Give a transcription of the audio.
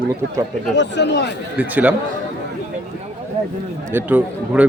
তথ্য আপনাদের দিচ্ছিলাম। একটু ঘুরে।